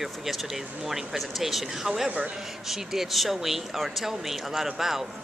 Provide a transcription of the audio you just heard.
For yesterday's morning presentation. However, she did show me or tell me a lot about